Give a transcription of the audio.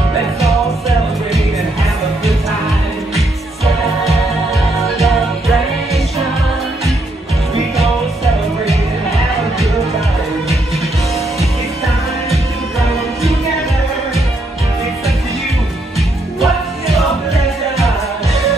Let's all celebrate and have a good time. Celebration. We gonna celebrate and have a good time. It's time to come together. It's up to you. What's your pleasure?